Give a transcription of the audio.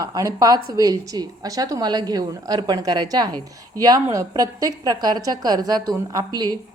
आणि 5 वेलची अशा तुम्हाला घेऊन अर्पण करायच्या आहेत. यामुळं प्रत्येक प्रकारच्या कर्जातून आपली